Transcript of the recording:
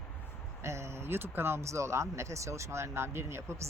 YouTube kanalımızda olan nefes çalışmalarından birini yapıp.